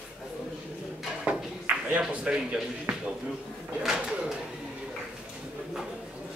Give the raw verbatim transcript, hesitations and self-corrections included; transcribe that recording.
А я по старинке обычно долблю.